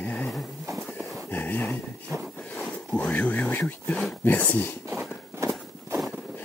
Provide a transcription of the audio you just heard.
Oui, oui, oui, oui. Merci.